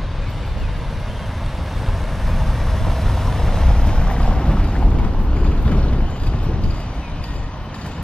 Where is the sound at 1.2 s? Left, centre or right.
Centre; by 6.8 s left.